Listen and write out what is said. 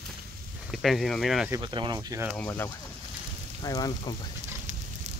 Dispensen, si nos miran así, pues traemos una mochila de la bomba del agua. Ahí van los compas.